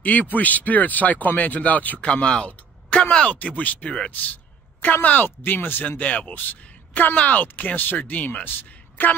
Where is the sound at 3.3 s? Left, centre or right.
Left.